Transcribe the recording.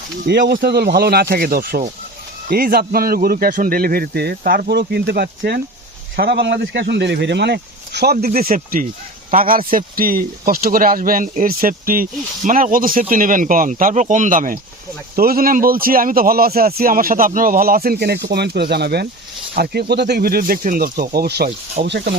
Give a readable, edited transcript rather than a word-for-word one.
এই অবস্থায় তো ভালো না থাকে দর্শক, এই জাতমানের গরু ক্যাশ অন ডেলিভারিতে তারপরেও কিনতে পাচ্ছেন সারা বাংলাদেশ cash on delivery, মানে সব দিক দিয়ে সেফটি, টাকার সেফটি, কষ্ট করে আসবেন এর সেফটি, মানে আর কত সেফটি নেবেন কন, তারপর কম দামে। তো ওই জন্য আমি বলছি, আমি তো ভালো আছি, আমার সাথে আপনারাও ভালো আছেন কেন একটু কমেন্ট করে জানাবেন। আর কে কোথা থেকে ভিডিও দেখছেন দর্শক, অবশ্যই অবশ্যই একটা।